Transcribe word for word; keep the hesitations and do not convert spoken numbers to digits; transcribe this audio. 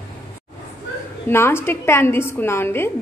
Non stick pan తీసుకున్నామండి.